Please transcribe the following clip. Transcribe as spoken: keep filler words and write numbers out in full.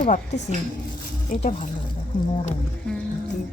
ভাবতেছি এটা ভালো, দেখো নরম।